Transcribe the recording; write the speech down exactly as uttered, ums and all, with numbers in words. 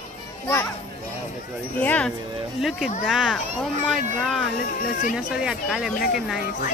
What? Yeah. Look at that. Oh my God. Look, los signos zodiacales. Mira qué nice.